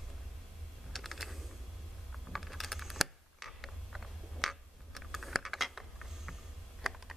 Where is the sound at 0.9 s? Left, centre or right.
Centre.